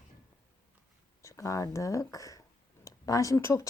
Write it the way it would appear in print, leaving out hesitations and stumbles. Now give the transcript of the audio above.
Çıkardık. Ben şimdi çok